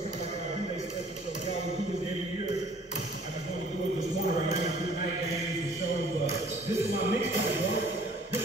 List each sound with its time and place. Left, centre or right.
7.1 s music: right